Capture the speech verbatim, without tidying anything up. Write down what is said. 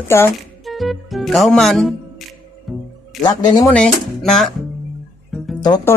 Ka. Kahuman. Lock din nimo ni na throttle.